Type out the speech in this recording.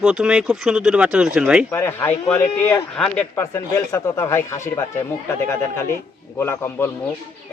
প্রথমে খুব সুন্দর দুটো বাচ্চা ধরেছেন ভাই। একবারে হাই কোয়ালিটি 100% বেলসা তোতা ভাই, খাসির বাচ্চা। মুখটা দেখা দেন খালি, গোলা কম্বল মুখ।